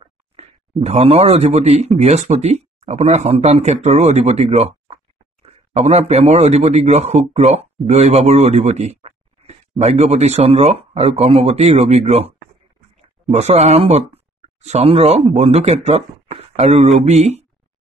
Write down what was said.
ধনৰ অধিপতি বৃহস্পতি আপোনাৰ সন্তান ক্ষেত্ৰৰো অধিপতি গ্ৰহ। আপোনাৰ প্ৰেমৰ অধিপতি গ্ৰহ শুক্ৰ ব্যয়ভাৱৰো অধিপতি। ভাগ্যপতি চন্দ্ৰ আৰু কৰ্মপতি ৰবি গ্ৰহ। বছৰ আৰম্ভত চন্দ্ৰ বন্ধু ক্ষেত্ৰত আৰু ৰবি।